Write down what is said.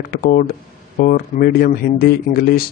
Code और medium Hindi, English.